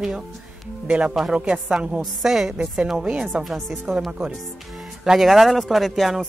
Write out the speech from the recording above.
De la parroquia San José de Cenoví en San Francisco de Macorís. La llegada de los claretianos